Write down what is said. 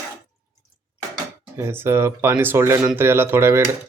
याचं पाणी सोडल्यानंतर याला थोडा वेळ.